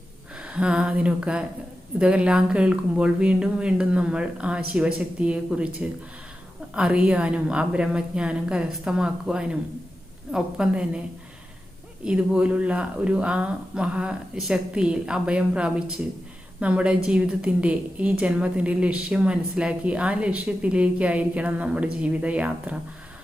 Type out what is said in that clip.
അതിനൊക്കെ ഇതെല്ലാം കേൾക്കുമ്പോൾ വീണ്ടും വീണ്ടും നമ്മൾ ആ ശിവശക്തിയെക്കുറിച്ച് അറിയാനും ആ ബ്രഹ്മജ്ഞാനം കരസ്ഥമാക്കുവാനും ഒപ്പം തന്നെ ഇതുപോലുള്ള ഒരു ആ മഹാശക്തിയിൽ അഭയം പ്രാപിച്ച് നമ്മുടെ ജീവിതത്തിന്റെ ഈ ജന്മത്തിന്റെ ലക്ഷ്യം മനസ്സിലാക്കി ആ ലക്ഷ്യത്തിലേക്കായിരിക്കണം നമ്മുടെ ജീവിതയാത്ര.